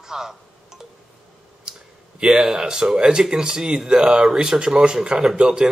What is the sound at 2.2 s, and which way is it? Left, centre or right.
Speech, centre.